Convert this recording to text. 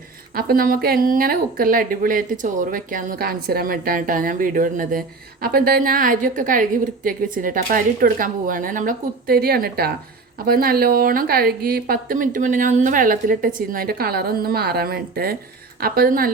അപ്പം നമുക്ക് എങ്ങനെ കുക്കറിൽ അടിപൊളിയായിട്ട് ചോറ് വെക്കാമെന്ന് കാണിച്ചു തരാൻ വേണ്ടിയിട്ടാണ് കേട്ടോ ഞാൻ വീഡിയോ ഇടുന്നത്. അപ്പോൾ എന്താ, ഞാൻ അരിയൊക്കെ കഴുകി വൃത്തിയാക്കി വെച്ചിട്ടുണ്ട്. അപ്പോൾ അരി ഇട്ട് കൊടുക്കാൻ പോവുകയാണ്. നമ്മളെ കുത്തരിയാണ് കേട്ടോ. അപ്പോൾ അത് നല്ലോണം കഴുകി 10 മിനിറ്റ് മുന്നേ ഞാൻ ഒന്ന് വെള്ളത്തിലിട്ട് വെച്ചിരുന്നു, അതിന്റെ കളറൊന്ന് മാറാൻ വേണ്ടിയിട്ട്. അപ്പോൾ അത്.